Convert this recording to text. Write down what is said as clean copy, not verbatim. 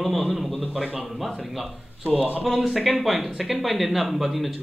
மூலமாக வந்து நமக்கு வந்து குறைக்கலாம் நண்பா, சரிங்களா? ஸோ அப்புறம் வந்து செகண்ட் பாயிண்ட் என்ன அப்படின்னு பார்த்தீங்கன்னு.